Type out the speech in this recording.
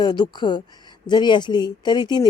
दुःख जरी असली तरी ती.